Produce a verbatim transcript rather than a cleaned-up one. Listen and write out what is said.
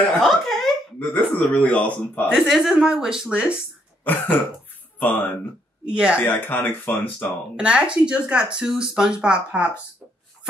Okay. This is a really awesome pop. This is in my wish list. Fun. Yeah. The iconic fun stone. And I actually just got two SpongeBob pops.